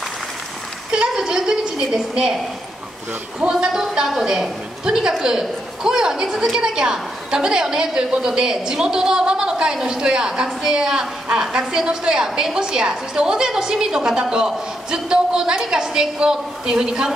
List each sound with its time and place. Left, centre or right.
0.9 s a woman's voice: centre
3.3 s a woman's voice: centre